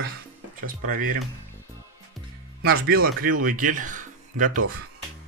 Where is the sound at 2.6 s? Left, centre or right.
Right.